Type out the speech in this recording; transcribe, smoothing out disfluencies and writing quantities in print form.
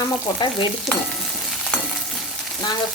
போட்டால் வெடிச்சிடும். நாங்கள்.